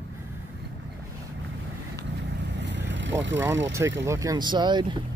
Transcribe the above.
Walk around, we'll take a look inside.